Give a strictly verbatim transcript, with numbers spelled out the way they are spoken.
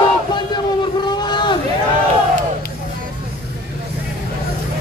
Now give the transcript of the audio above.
Panjang umur perlawanan.